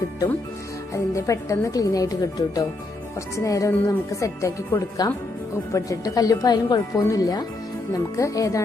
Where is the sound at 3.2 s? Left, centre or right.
Left.